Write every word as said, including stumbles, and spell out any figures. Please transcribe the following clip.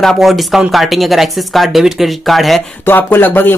आप और डिस्काउंट काटेंगे, अगर Axis card debit credit card है तो आपको लगभग।